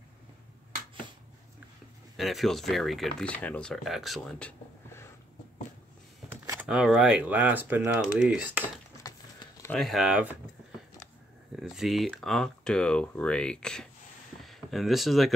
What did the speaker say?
And it feels very good. These handles are excellent. All right, last but not least, I have the Octorake. And this is like